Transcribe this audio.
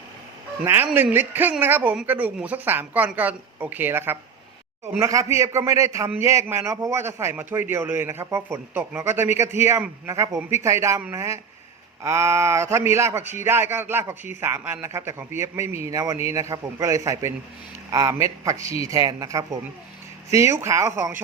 น้ำ1ลิตรครึ่งนะครับผมกระดูกหมูสัก3ก้อนก็โอเคแล้วครับ ผมนะครับพี่เอฟก็ไม่ได้ทำแยกมาเนาะเพราะว่าจะใส่มาถ้วยเดียวเลยนะครับเพราะฝนตกเนาะก็จะมีกระเทียมนะครับผมพริกไทยดำนะฮะ ถ้ามีรากผักชีได้ก็รากผักชี 3 อันนะครับ แต่ของพี่เอฟไม่มีนะวันนี้นะครับผมก็เลยใส่เป็น เม็ดผักชีแทนนะครับผม ซีอิ๊วขาว2